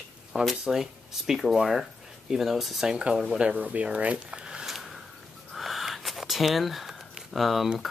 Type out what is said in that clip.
Obviously, speaker wire, even though it's the same color, whatever, it'll be alright. 10.